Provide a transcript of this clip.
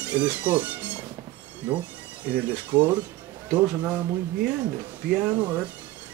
El score, ¿no? En el score todo sonaba muy bien, el piano, a ver.